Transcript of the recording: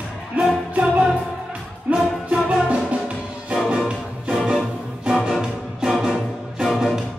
Lok Chabad, Lok Chabad.